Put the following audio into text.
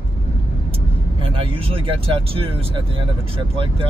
And I usually get tattoos at the end of a trip like that.